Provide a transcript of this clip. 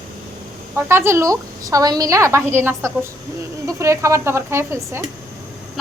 ওর কাজের লোক সবাই মিলে বাহিরে নাস্তা করছে, দুপুরের খাবার দাবার খাইয়ে ফেলছে।